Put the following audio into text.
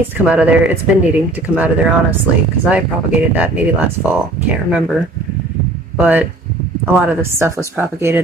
Needs to come out of there. It's been needing to come out of there, honestly, because I propagated that maybe last fall. Can't remember. But a lot of this stuff was propagated.